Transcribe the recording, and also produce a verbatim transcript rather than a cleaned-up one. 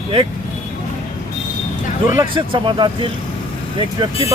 एक दुर्लक्षित समाजातील एक व्यक्ती.